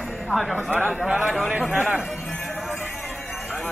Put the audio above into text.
गरम थैला, झोले थैला।